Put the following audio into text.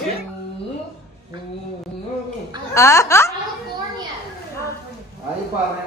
California.